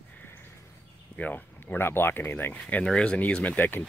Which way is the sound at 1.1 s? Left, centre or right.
Left.